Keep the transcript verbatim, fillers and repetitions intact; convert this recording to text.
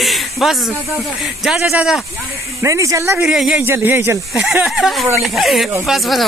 बस जा जा जा जा, नहीं नहीं चलना फिर, यही यही चल यही चल। बस बस।